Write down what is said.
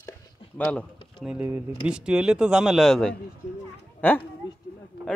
ভালো নিলিবিলি। বৃষ্টি হইলে তো ঝামেলা হয়ে যায়। হ্যাঁ।